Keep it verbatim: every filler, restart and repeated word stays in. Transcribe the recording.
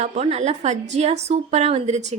அப்போ நல்லா ஃபஜ்ஜியாக சூப்பராக வந்துருச்சு.